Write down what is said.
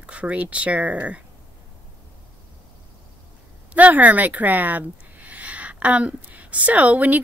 Creature. The hermit crab. So when you